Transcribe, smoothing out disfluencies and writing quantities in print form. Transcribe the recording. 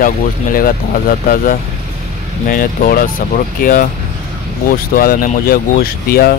गोश्त मिलेगा ताज़ा ताज़ा। मैंने थोड़ा सब्र किया, गोश्त वाला ने मुझे गोश्त दिया।